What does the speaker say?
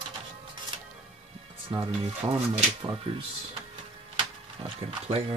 It's not a new phone, motherfuckers. Fucking play.